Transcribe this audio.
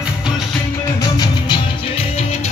खुशी में हम नाचे।